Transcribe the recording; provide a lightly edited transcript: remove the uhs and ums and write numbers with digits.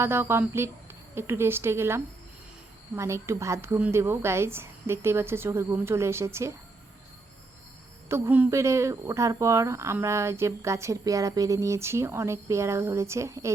খাওয়া দাওয়া কমপ্লিট, একটু রেস্টে গেলাম, মানে একটু ভাত ঘুম দেবো গাইজ। দেখতেই পাচ্ছ চোখে ঘুম চলে এসেছে। তো ঘুম পেড়ে ওঠার পর আমরা যে গাছের পেয়ারা পেড়ে নিয়েছি, অনেক পেয়ারা ধরেছে। এই।